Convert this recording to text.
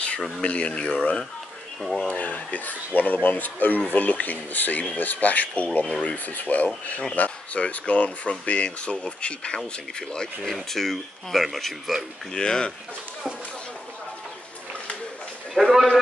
For €1 million. Wow. It's one of the ones overlooking the sea with a splash pool on the roof as well. So it's gone from being sort of cheap housing, if you like, into very much in vogue. Yeah.